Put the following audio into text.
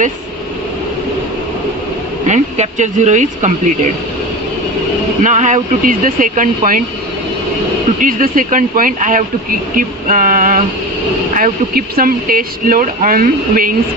And capture 0 is completed. Now I have to teach the second point. To teach the second point, I have to keep some test load on weighing.